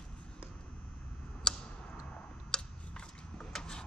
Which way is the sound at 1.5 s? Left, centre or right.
Left.